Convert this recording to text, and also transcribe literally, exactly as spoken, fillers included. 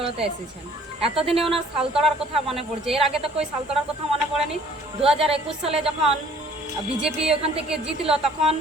এসেছেন। এতদিনে ওনার শালতোড়ার কথা মনে পড়ছে, এর আগে তো কই শালতোড়ার কথা মনে পড়েনি। দু হাজার একুশ সালে যখন বিজেপি ওখান থেকে জিতলো তখন।